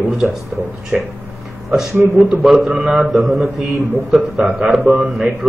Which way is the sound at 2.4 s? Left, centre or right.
Centre.